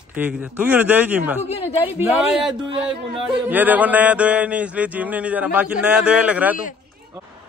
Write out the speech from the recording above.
ठीक है, तू क्यों नहीं जाए जिम में? तू क्यों नहीं जा रही बिहारी? ये देखो नया धोया नहीं इसलिए जिम नहीं जा रहा, बाकी नया धोया लग रहा है तू।